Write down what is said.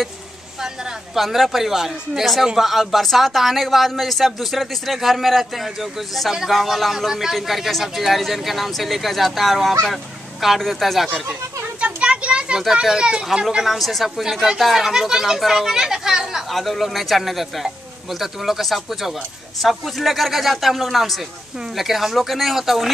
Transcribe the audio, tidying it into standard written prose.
15 परिवार है। जैसे बरसात आने के बाद में जैसे अब दूसरे तीसरे घर में रहते हैं, जो कुछ सब गांव वाला हम लोग मीटिंग करके सब चीज हरिजन के नाम से लेकर जाता है और वहाँ पर काट देता है जा करके। बोलता है तो हम लोग के नाम से सब कुछ निकलता है और हम लोग के नाम पर आदव लोग नहीं चढ़ने देता है। बोलता है तुम लोग का सब कुछ होगा, सब कुछ लेकर के जाता है हम लोग नाम से, लेकिन हम लोग के नहीं होता। उन्हीं।